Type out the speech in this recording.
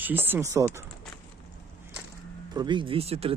6700. Пробіг 230.